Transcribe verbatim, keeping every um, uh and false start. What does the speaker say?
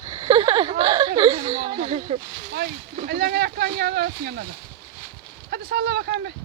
Aferin benim oğluma. Ay, ellerini ayaklarını yağ arasın yanına da. Hadi salla bakalım bir.